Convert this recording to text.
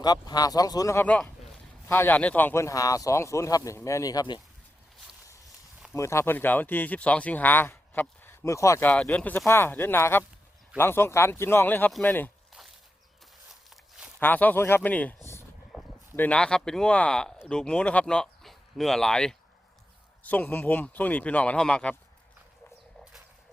ครับ520นะครับเนาะ ถ้าหยาดในทองเพิ่น520ครับนี่แม่นี่ครับนี่ มือทาเพิ่นกับวันที่12สิงหาครับมือคลอดกับเดือนพฤษภาเดือนหน้าครับ หลังสงกรานต์กินน่องเลยครับแม่นี่520ครับแม่นี่ ได้หนาครับเป็นงัวดูกหมูนะครับเนาะเนื้อหลาย ส่งพุ่มๆส่งนี่พี่น้องมันเข้ามาครับ